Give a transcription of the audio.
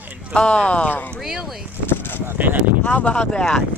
Oh. Really? How about that?